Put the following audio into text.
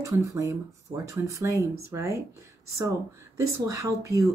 Twin flame for twin flames, right? So this will help you.